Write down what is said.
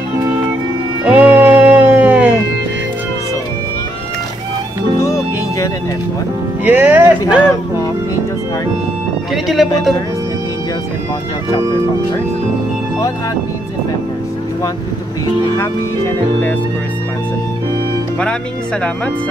Oh! So, to Angel and Edmond, Yes! on behalf of Angels Army, Kinikilabutan. Members, and Angels and Mondial Chapter founders, all admins and members, we want you to be a happy and a blessed first monthsary. Maraming salamat sa